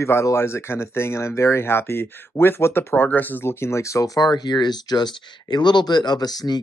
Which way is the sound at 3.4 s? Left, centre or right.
Left.